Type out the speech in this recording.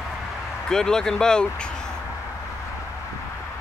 Good looking boat.